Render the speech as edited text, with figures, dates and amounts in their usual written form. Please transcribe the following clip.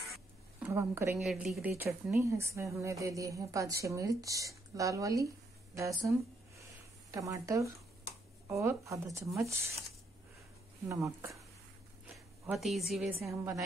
अब हम करेंगे इडली के लिए चटनी। इसमें हमने ले लिए हैं 5-6 मिर्च लाल वाली, लहसुन, टमाटर और आधा चम्मच नमक। बहुत इजी वे से हम बनाएंगे।